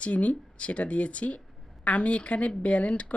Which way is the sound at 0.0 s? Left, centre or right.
Left.